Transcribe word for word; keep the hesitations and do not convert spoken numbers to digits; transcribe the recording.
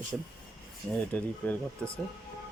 এটা রিপেয়ার করতেছে।